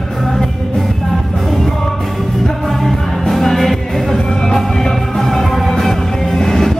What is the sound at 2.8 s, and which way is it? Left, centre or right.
Music, centre.